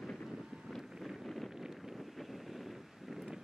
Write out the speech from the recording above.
(no speech)